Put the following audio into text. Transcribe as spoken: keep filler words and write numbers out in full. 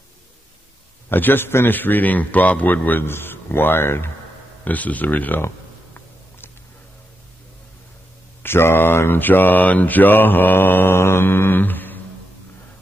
I just finished reading Bob Woodward's Wired. This is the result. John, John, John.